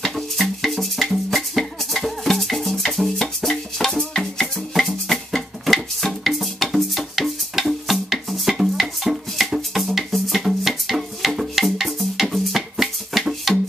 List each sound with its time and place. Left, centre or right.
0.0 s music: centre